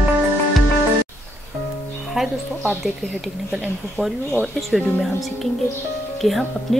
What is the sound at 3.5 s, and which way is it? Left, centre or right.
Speech, centre.